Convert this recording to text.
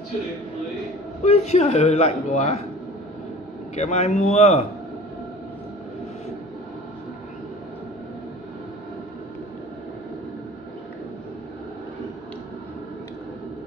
Ui trời ơi, lạnh quá. Kém ai mua.